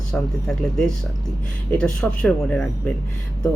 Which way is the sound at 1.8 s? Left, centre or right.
Centre.